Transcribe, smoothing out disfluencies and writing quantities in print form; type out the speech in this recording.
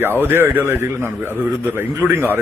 ಯಾವುದೇ ಐಡಿಯಾಲಜಿಗಳು ನಾನು ಅದ್ರ ವಿರುದ್ಧ ಇಲ್ಲ, ಇನ್ಕ್ಲೂಡಿಂಗ್.